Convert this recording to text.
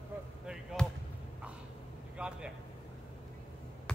There you go. You got there.